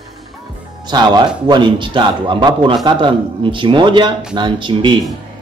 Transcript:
Sawa, huwa ni nchi 3 ambapo unakata nchi 1 na nchi 2.